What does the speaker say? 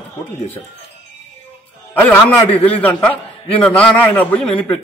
కోట్లు చేశాడు. అది రామనాయుడికి తెలియదంట. ఈయన నాన్న ఆయన పోయి నేను.